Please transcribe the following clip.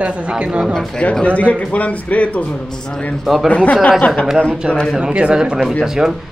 Así que no. Ya les dije que fueran discretos, pero no, está bien. No, pero muchas gracias, de verdad, muchas gracias por la invitación.